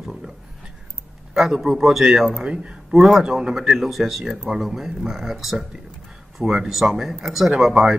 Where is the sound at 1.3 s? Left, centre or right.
Centre.